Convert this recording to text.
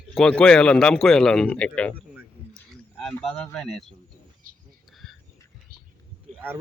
কই হেলান দাম, কই হেলান একটা? আমি বাজার যাই না।